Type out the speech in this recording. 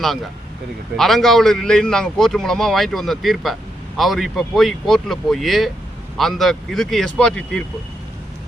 நாங்கள் அறங்காவலர் இல்லைன்னு நாங்கள் கோர்ட்டு மூலமாக வாங்கிட்டு வந்த தீர்ப்பை அவர் இப்போ போய் கோர்ட்டில் போய் அந்த இதுக்கு எஸ்பார்ட்டி தீர்ப்பு.